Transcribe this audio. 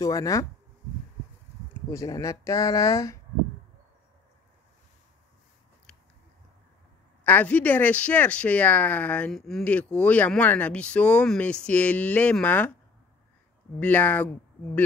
Wana kozela natala avis de recherche ya ndeko ya mwana na biso, Monsieur Lema.